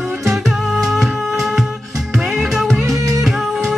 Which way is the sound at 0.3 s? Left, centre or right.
Centre.